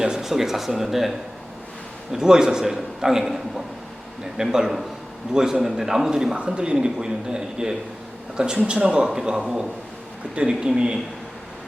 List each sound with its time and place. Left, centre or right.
0.0 s a man's voice: centre
2.1 s a man's voice: centre